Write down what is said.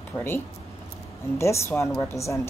Pretty. And this one represents